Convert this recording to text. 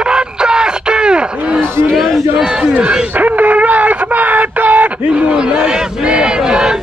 Justice! We demand justice. Hindu lives matter! Hindu lives matter.